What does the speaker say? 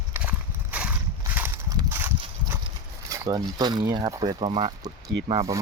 ส่วนต้นนี้ครับเปิดประมาณกรีดมาประมาณ